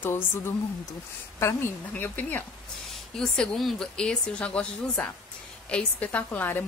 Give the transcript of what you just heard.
Gostoso do mundo, pra mim, na minha opinião. E o segundo, esse eu já gosto de usar. É espetacular, é